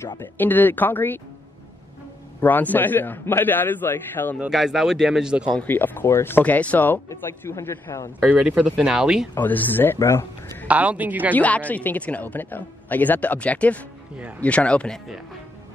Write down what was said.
Drop it into the concrete. Ron says no. My dad is like, hell no. Guys, that would damage the concrete, of course. Okay, so. It's like 200 pounds. Are you ready for the finale? Oh, this is it, bro. I don't think you guys are Do you actually ready. think it's gonna open it though? Like, is that the objective? Yeah. You're trying to open it? Yeah.